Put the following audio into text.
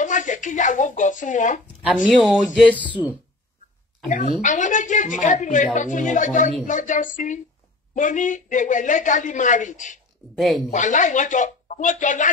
Má jẹ́ kíyàwó gọ̀ fún wọn. Àmín o Jésù, àmín. Àwọn méjèèjì, Máa gẹ́gẹ́ bí mo sọ fún yín pèyàwó wọn gan lẹ́nu. lọ́jọ́ sí, mo ní they were legally married. Bẹ́ẹ̀ ni. Wàláì, wọ́n jọ.